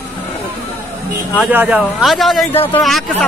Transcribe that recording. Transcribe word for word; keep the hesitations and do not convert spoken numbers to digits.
आ जाओ आ जाओ आ जाओ आ जाओ इधर थोड़ा आग के सामने।